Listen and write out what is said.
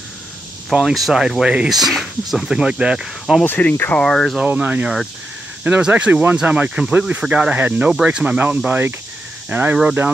Falling sideways, something like that. Almost hitting cars, the whole 9 yards. And there was actually one time I completely forgot I had no brakes on my mountain bike, and I rode down